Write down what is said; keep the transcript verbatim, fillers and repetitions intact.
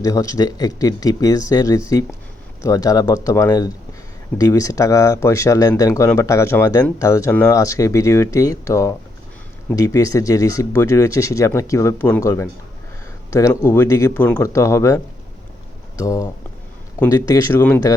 হচ্ছে যে একটি ডিপিএস এর রিসিপ্ট। তো যারা বর্তমানে ডিপিএসে টাকা পয়সা লেনদেন করেন বা টাকা জমা দেন, তাদের জন্য আজকের ভিডিওটি। তো ডিপিএস এর যে রিসিপ্ট বইটি রয়েছে সেটি আপনারা কীভাবে পূরণ করবেন, তো এখানে উভয় দিকে পূরণ করতে হবে। তো কোন দিক থেকে শুরু করবেন দেখা।